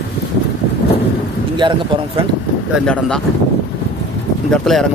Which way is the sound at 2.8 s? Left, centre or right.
Centre.